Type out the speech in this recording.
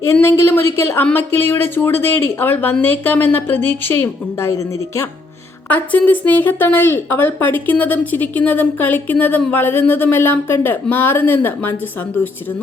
എന്നെങ്കിലും ഒരിക്കൽ അമ്മക്കിളിയുടെ ചൂട് തേടി അവൾ വന്നേക്കാമെന്ന പ്രതീക്ഷയും ഉണ്ടായിരുന്നിരിക്കാം. അച്ഛന്റെ സ്നേഹത്തണലിൽ അവൾ പഠിക്കുന്നതും ചിരിക്കുന്നതും കളിക്കുന്നതും വളരുന്നതുമെല്ലാം കണ്ട് മാറി നിന്ന് മഞ്ജു സന്തോഷിച്ചിരുന്നു.